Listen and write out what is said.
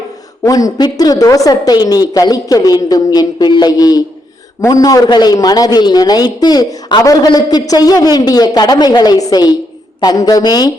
உன் பித்ரு தோஷத்தை நீ கழிக்க வேண்டும் என் பிள்ளையே. முன்னோர்களை மனதில் நினைத்து அவர்களுக்கு செய்ய வேண்டிய கடமைகளை செய். தங்கமே.